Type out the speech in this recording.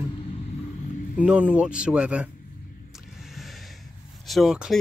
None whatsoever. So